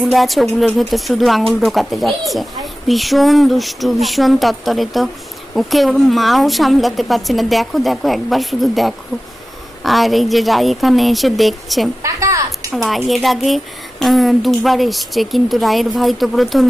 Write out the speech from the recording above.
আছে ওগুলোর ভেতর শুধু আঙুল ঢোকাতে যাচ্ছে। ভীষণ দুষ্টু, ভীষণ তত্তরে, তো ওকে ওর মাও সামলাতে পারছে না। দেখো দেখো একবার শুধু দেখো। আর এই যে রাই এখানে এসে দেখছে। রাই এর আগে দুবার এসছে, কিন্তু রায়ের ভাই তো প্রথম।